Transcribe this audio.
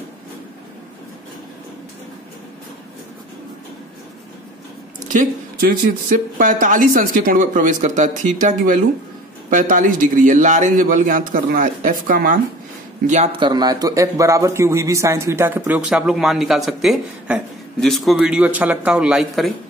ठीक, चुंबकीय क्षेत्र से 45 अंश के कोण पर प्रवेश करता है। थीटा की वैल्यू 45 डिग्री है। लॉरेंज बल ज्ञात करना है, F का मान ज्ञात करना है। तो F बराबर QVB sine theta के प्रयोग से आप लोग मान निकाल सकते हैं। जिसको वीडियो अच्छा लगता हो लाइक करें।